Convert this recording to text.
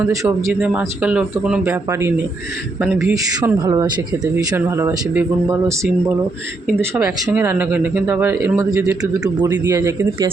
মধ্যে সবজি দিয়ে মাছ করলে ওর তো কোনো ব্যাপারই নেই, মানে ভীষণ ভালোবাসে খেতে, ভীষণ ভালোবাসে। বেগুন বলো, সিম বলো, কিন্তু সব একসঙ্গে রান্না করি না। কিন্তু আবার এর মধ্যে যদি একটু দুটো বড়ি দেওয়া যায়, কিন্তু পেঁয়াজ।